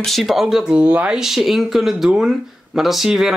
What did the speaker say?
In principe ook dat lijstje in kunnen doen. Maar dan zie je weer.